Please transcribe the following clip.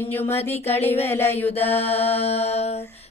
മതി കളിവേലയുത.